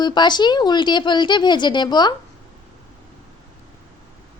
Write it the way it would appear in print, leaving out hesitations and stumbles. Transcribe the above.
দুই পাশই উল্টিয়ে পাল্টে ভেজে নেব।